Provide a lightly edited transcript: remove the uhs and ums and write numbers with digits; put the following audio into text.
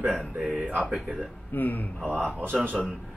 俾人哋壓迫嘅啫，係嘛？我相信。